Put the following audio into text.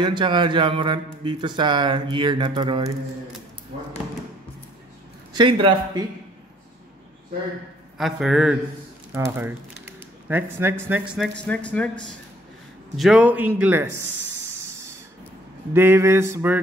Tsaka Ja Morant dito sa year na to, Roy. Siya yung draft pick? Third. Ah, third. Okay. Next, next, next, next, next, next. Joe Ingles. Davis.